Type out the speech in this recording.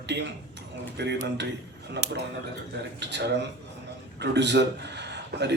Team, உங்களுக்கு பெரிய நன்றி. அப்புறம் என்னோட டைரக்டர் சரண், ப்ரொடியூசர் ஹரி.